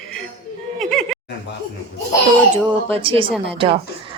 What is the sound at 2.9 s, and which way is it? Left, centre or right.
Speech, centre.